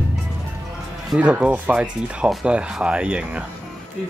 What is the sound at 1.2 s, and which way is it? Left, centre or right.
Speech, centre.